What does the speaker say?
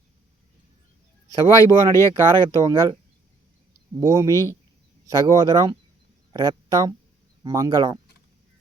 செவ்வாய் பகவானுடைய காரகத்துவங்கள் பூமி, சகோதரம், இரத்தம், மங்களம்.